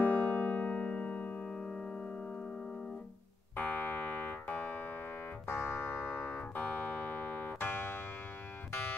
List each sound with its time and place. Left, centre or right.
0.0 s music: left
3.5 s music: left
5.5 s music: left
7.2 s music: left